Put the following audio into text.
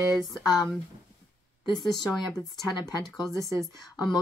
This is showing up, it's Ten of Pentacles. This is